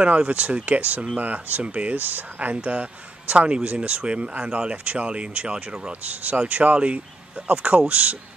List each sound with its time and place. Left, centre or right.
0.0 s speech: right
1.6 s speech: right
2.0 s speech: right
2.3 s speech: right
6.5 s speech: right